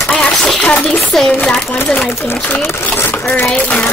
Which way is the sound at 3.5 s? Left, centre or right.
Left.